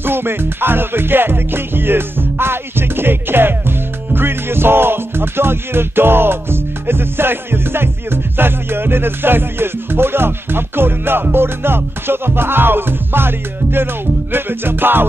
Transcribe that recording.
Zooming out of a gat, the kinkiest. I eat your Kit Kat. Greediest hogs, I'm doggier than dogs. It's the sexiest, sexiest, sexier than the sexiest. Hold up, I'm coding up, bolding up, choking for hours. Mightier than no limit your power.